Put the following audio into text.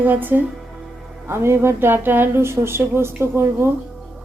গেছে। আমি এবার ডাঁটা আলু সর্ষে পোস্ত করব।